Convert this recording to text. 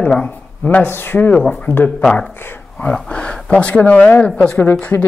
Masure de Pâques. Voilà. Parce que Noël, parce que le cri des